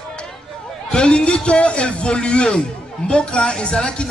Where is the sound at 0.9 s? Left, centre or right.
Left.